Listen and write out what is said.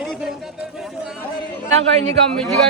ഞാൻ കഴിഞ്ഞ് കമ്മിറ്റി.